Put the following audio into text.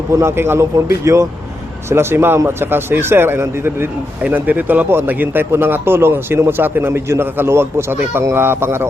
Po ng aking long form video, sila si ma'am at saka si sir ay nandito lang po at naghintay po ng tulong sino man sa atin na medyo nakakaluwag po sa ating pangaraw.